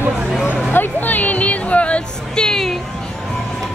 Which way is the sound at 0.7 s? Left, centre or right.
Left.